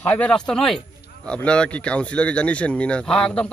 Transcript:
Highway রাস্তা নয়। আপনারা কি কাউন্সিলরকে জানিয়েছেন মিনা? হ্যাঁ, একদম।